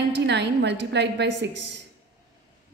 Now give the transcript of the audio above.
99 multiplied by 6.